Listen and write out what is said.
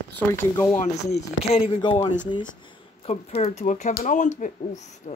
So he can go on his knees. He can't even go on his knees compared to what Kevin Owens. Oof.